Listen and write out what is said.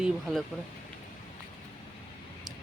ভালো করে।